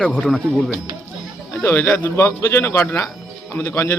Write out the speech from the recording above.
ঘটনা কি বলবেন? এই তো এটা দুর্ভাগ্যজনক ঘটনা। আমাদের।